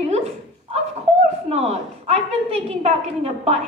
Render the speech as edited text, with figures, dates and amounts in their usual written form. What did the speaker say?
Of course not. I've been thinking about getting a butt.